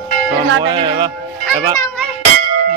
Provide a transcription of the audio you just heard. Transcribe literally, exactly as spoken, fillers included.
Semua ya, Pak. Ya, Pak.